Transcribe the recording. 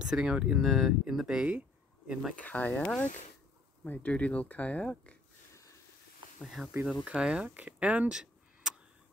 Sitting out in the bay in my kayak, my dirty little kayak, my happy little kayak, and